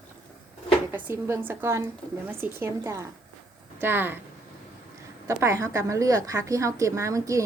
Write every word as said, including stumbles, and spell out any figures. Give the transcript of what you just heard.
เดี๋ยวก็ซิมเบิ่งซะก่อน เดี๋ยวมันสิเค็มจ้า จ้า ต่อไปเรากลับมาเลือกผักที่เราเก็บมาเมื่อกี้